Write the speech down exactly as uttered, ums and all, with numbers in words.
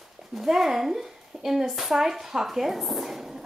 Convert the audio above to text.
Then in the side pockets,